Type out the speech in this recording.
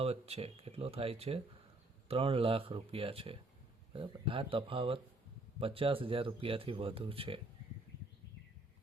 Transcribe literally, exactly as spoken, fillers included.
છે કેટલો થાય છે? ત્રણ લાખ રૂપિયા છે, બરાબર? આ તફાવત પચાસ હજાર રૂપિયાથી વધુ છે.